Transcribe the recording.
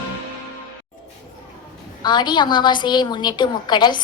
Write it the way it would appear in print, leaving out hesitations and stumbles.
ஆடி அமாவாசையை முன்னிட்டு முக்கடல்.